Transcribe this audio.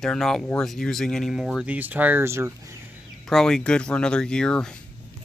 They're not worth using anymore. These tires are probably good for another year.